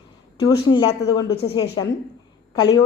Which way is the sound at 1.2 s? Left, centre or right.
Left.